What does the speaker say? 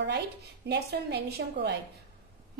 Right, next one, magnesium chloride.